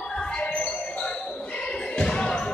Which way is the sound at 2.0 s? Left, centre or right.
Centre.